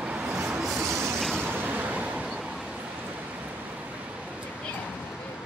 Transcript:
(no speech)